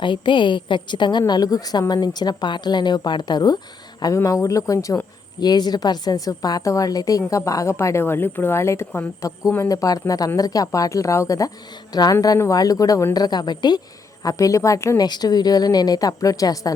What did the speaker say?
అయితే ఖచ్చితంగా నలుగుకు సంబంధించిన పాటలు అనేవి పాడతారు. అవి మా ఊర్లో కొంచెం ఏజ్డ్ పర్సన్స్, పాత వాళ్ళు అయితే ఇంకా బాగా పాడేవాళ్ళు. ఇప్పుడు వాళ్ళైతే తక్కువ మంది పాడుతున్నారు. అందరికీ ఆ పాటలు రావు కదా, రాను రాను వాళ్ళు కూడా ఉండరు. కాబట్టి ఆ పెళ్లి పాటలు నెక్స్ట్ వీడియోలో నేనైతే అప్లోడ్ చేస్తాను.